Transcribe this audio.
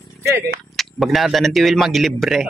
Bagnada ng Tiwil magilibre.